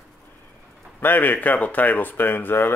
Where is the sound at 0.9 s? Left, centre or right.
Left.